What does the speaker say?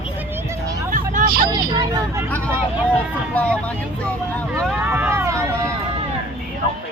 สุดหล่อมา FC เอามา